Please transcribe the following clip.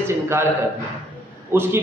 से इनकार कर दिया। उसकी।